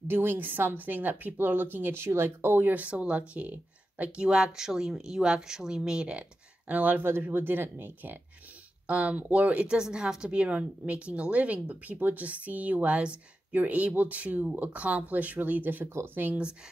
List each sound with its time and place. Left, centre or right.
0.1 s a woman's voice: right
2.7 s speech: right
4.3 s speech: centre
6.7 s a woman's voice: right
7.0 s a woman's voice: right
8.8 s a woman's voice: right